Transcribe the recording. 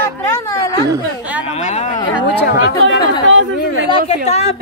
Atrás, adelante. Mucha. Y comimos todos en su negocio.